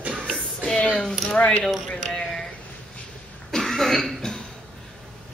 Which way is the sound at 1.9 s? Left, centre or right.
Centre.